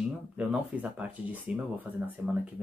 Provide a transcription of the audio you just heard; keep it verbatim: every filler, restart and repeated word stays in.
Eu não fiz a parte de cima, eu vou fazer na semana que vem.